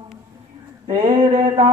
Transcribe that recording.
तेरे।